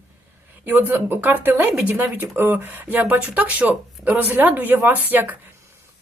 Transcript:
І от карти лебедів навіть я бачу так, що розглядує вас як.